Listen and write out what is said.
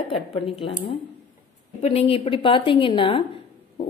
Cut பண்ணிக்கலாங்க. இப்போ நீங்கள் இப்படி பார்த்தீங்கன்னா